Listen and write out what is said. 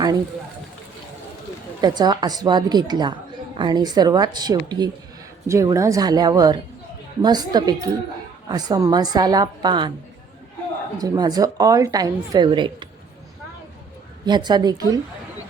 आणि त्याचा आस्वाद घेतला. आणि सर्वात शेवटी जेवणं झाल्यावर मस्तपैकी असं मसाला पान, जे माझं all time favourite, ह्याचा देखील.